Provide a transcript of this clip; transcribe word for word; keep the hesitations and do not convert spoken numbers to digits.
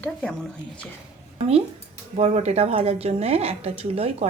এটা কেমন হয়েছে। আমি বরবটিটা ভাজার জন্যে একটা চুলোয়।